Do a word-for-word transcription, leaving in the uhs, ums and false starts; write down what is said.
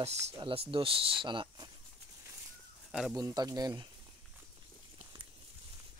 Alas, alas dos ana. Ara buntag na yun.